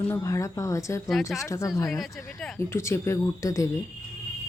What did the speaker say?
ভাড়া পাওয়া যায় 50 টাকা ভাড়া, একটু চেপে ঘুরতে দেবে।